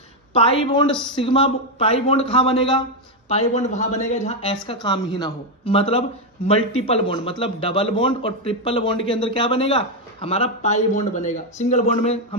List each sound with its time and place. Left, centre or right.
0.3 s a man's voice: centre